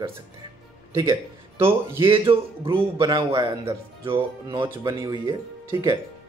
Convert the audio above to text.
कर सकते हैं, ठीक है। तो ये जो ग्रूव बना हुआ है अंदर, जो नोच बनी हुई है, ठीक है,